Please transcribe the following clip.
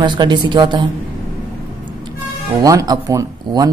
का डीसी क्या होता है? 1 upon 1।